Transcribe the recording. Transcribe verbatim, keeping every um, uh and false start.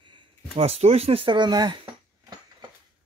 Восточная сторона.